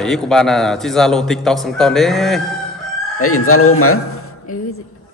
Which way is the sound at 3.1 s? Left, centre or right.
Left.